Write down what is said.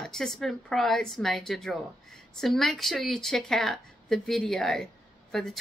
Participant prize major draw. So make sure you check out the video for the